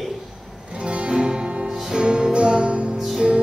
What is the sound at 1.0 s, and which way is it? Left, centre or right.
Music, right.